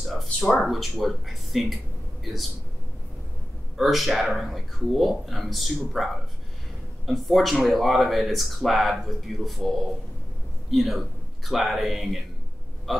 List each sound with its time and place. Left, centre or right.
0.0 s a sound: centre
0.6 s speech: centre
3.7 s a man's voice: centre